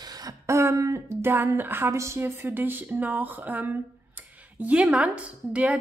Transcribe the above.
Dann habe ich hier für dich noch jemand, der